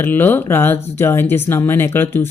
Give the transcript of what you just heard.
లో రాజు జాయిన్ చేసిన అమ్మాయిని ఎక్కడో చూసి.